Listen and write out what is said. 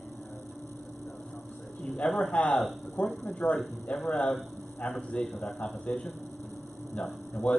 Can you ever have, according to the majority, can you ever have amortization without compensation? No. And what